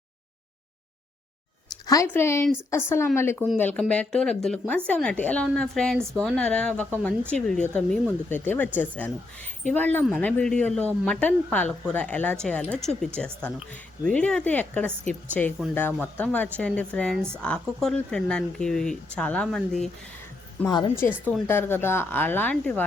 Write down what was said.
Hi friends, అస్సలం అయికం. Welcome back to Abdul Lukman 7. ఎలా ఉన్నా ఫ్రెండ్స్, బాగున్నారా? ఒక మంచి వీడియోతో మీ ముందుకైతే వచ్చేసాను. ఇవాళ మన వీడియోలో మటన్ పాలకూర ఎలా చేయాలో చూపించేస్తాను. వీడియో అయితే ఎక్కడ స్కిప్ చేయకుండా మొత్తం వాచ్ చేయండి ఫ్రెండ్స్. ఆకుకూరలు తినడానికి చాలామంది మారం చేస్తూ ఉంటారు కదా, అలాంటి.